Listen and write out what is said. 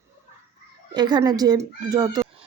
এখানে যে যত।